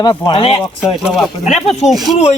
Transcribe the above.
તમારા ભોણાનો વોક છે એટલે આપણે અલે પણ છોકરું હોય.